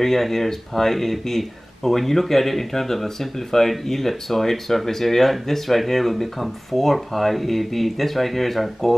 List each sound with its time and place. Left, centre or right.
0.0 s speech: centre